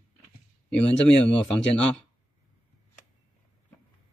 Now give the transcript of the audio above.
你们这边有没有房间啊？